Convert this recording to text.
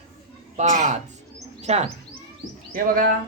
5. छान. हे बघा.